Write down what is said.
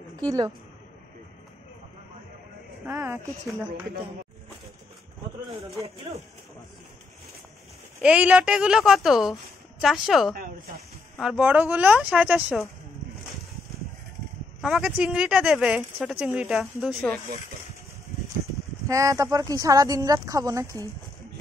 Kilo. হ্যাঁ, কি ছিল? এই লটেগুলো কত? 400। আর বড়গুলো 450। আমাকে চিংড়িটা দেবে, ছোট চিংড়িটা 200। হ্যাঁ, তারপর কি সারা দিন রাত খাবো নাকি?